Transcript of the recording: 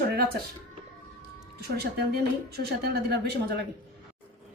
আচার, সরিষার তেল দিয়ে নিই, সরিষার তেলটা দিলে আর বেশি মজা লাগে।